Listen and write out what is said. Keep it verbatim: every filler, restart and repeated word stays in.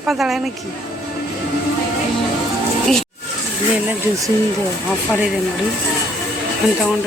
ಏನಕ್ಕೆ ಇಲ್ಲಿ ಎಲ್ಲ ಜ್ಯೂಸಿಂದು ಆಫರ್ ಇದೆ ನೋಡಿ. ಒಂದು ತೊಗೊಂಡ್ರೆ.